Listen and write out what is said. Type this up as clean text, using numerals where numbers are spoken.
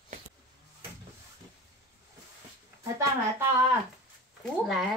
Haaix dauh laaix dauh aqv? Laaix.